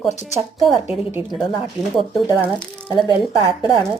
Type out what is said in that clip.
കുറച്ച് ചക്ക വരട്ടിയത് കിട്ടിയിട്ടുണ്ട്. നാട്ടിൽ നിന്ന് കൊടുത്തു വിട്ടതാണ്. നല്ല വെൽ പാക്ഡ് ആണ്.